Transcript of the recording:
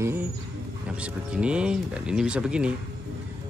Yang bisa begini dan ini bisa begini.